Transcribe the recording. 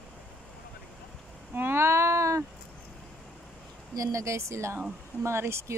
Ah. Yan na guys sila, oh. Yung mga rescue.